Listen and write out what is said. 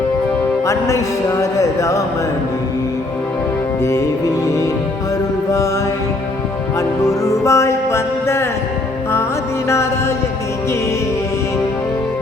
அன்னை சாரதாமணி தேவியே அருள்வாய். அன்புருவாய் வந்த ஆதிநாராயணியே.